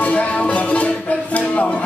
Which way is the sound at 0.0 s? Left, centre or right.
Left.